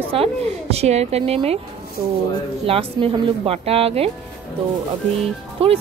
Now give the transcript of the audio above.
साथ शेयर करने में। तो लास्ट में हम लोग बाटा आ गए। तो अभी थोड़ी।